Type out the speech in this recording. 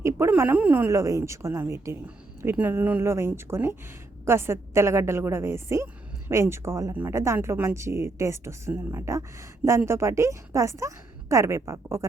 ఇప్పుడు మనం నూనెలో వేయించుకుందాం వీటిని నూనెలో వేయించుకొని కాస్త తెల్లగడ్డలు కూడా వేసి వేయించుకోవాలన్నమాట. దాంట్లో మంచి టేస్ట్ వస్తుందన్నమాట. దాంతోపాటు కాస్త కరివేపాకు ఒక